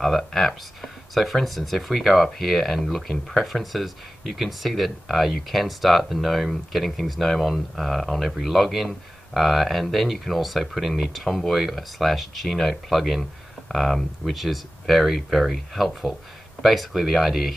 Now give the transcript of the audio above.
Other apps. So for instance, if we go up here and look in preferences, you can see that you can start the GNOME, getting things GNOME on every login, and then you can also put in the Tomboy slash Gnote plugin, which is very, very helpful. Basically, the idea